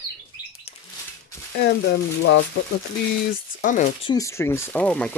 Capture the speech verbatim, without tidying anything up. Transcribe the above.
And then last but not least, oh no, two strings. Oh my